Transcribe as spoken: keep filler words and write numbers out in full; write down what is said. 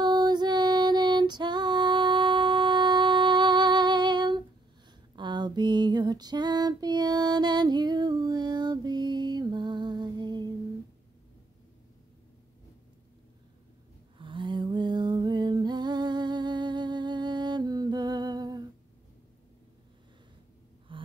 Frozen in time. I'll be your champion and you will be mine. I will remember.